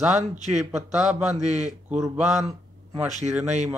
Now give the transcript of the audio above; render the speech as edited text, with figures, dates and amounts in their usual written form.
ځان چې په تا باندې قربان ما شیرینۍ.